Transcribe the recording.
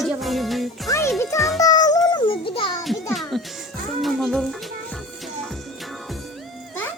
Büyük. Hayır, bir tane daha alalım mı? Bir daha, bir daha. Tamam, alalım. Bak.